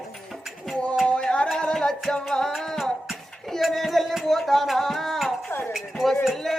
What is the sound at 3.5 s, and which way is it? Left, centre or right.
Speech, centre.